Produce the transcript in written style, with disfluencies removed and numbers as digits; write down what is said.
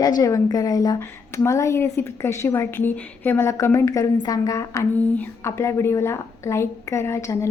या जेवण करायला. तुम्हाला ही रेसिपी कशी वाटली हे मला कमेंट करून सांगा आणि आपल्या व्हिडिओला लाईक करा, चॅनल.